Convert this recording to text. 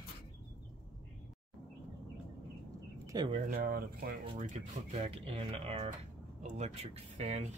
Okay, we are now at a point where we could put back in our electric fan.